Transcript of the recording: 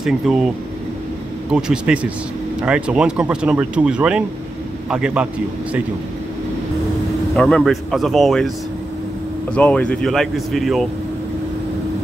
Thing to go through spaces. All right, so once compressor number 2 is running, I'll get back to you. Stay tuned. Now remember, as always, if you like this video,